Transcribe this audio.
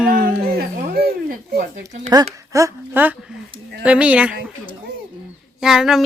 โอ้ยเห็ดปวดแต่ก็เลย เฮ้อเฮ้อเฮ้อ เอ้ยมีนะ ยาน้อง